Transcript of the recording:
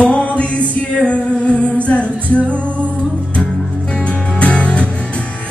All these years that I've told.